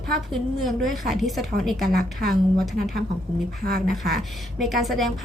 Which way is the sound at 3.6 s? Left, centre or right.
Right.